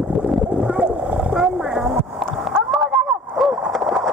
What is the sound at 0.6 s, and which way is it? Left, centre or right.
Boat, right.